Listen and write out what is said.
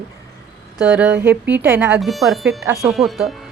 तर हे पीठ आहे ना अगदी परफेक्ट असं होतं.